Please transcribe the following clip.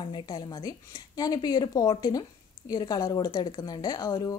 മണ്ണിട്ടാലും മതി. ഞാനിപ്പോൾ ഈ ഒരു പോട്ടിനും ഈ ഒരു കളർ കൊടുത്തെടുക്കുന്നുണ്ട്. ഒരു